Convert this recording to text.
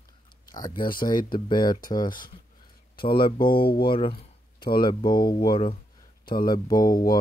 I guess I ate the bear tusk. Toilet bowl water, toilet bowl water, toilet bowl water.